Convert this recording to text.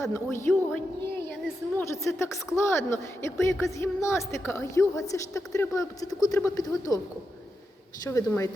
О, йога, ні, я не зможу, це так складно. Якби якась гімнастика, а йога, це ж так треба, це таку треба підготовку. Що ви думаєте?